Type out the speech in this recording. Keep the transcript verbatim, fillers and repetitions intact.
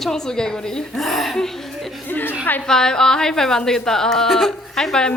청소개구리. 하이파이브. 아, 하이파이브 안 되겠다. 아, 하이파이브.